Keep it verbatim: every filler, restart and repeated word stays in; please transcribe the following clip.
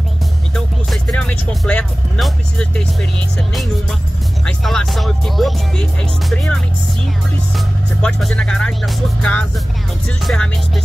Então o curso é extremamente completo, não precisa de ter experiência nenhuma. A instalação, eu fiquei bobo de ver, é extremamente simples. Você pode fazer na garagem da sua casa, não precisa de ferramenta específica.